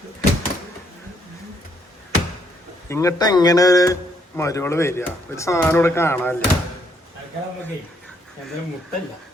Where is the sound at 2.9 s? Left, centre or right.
Centre.